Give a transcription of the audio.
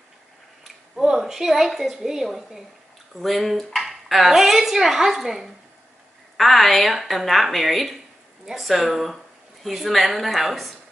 Oh, she liked this video, I think. Lynn asked, Where is your husband? I am not married, Yep. So he's the man in the house.